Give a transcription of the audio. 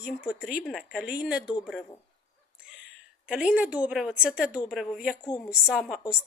Їм потрібне калійне добриво. Калійне добриво – це те добриво, в якому сама